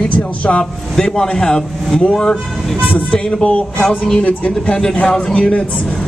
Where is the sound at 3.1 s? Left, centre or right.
Left.